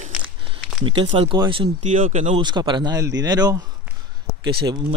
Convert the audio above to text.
Miquel Falcó es un tío que no busca para nada el dinero, que se